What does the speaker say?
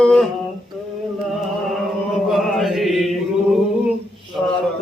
Satnam Waheguru.